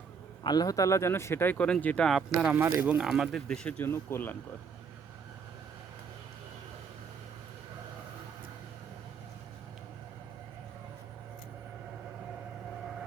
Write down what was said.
আল্লাহ তাআলা যেন সেটাই করেন যেটা আপনার, আমার এবং আমাদের দেশের জন্য কল্যাণকর।